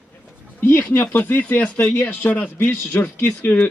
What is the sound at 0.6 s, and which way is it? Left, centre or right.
A man's voice, left.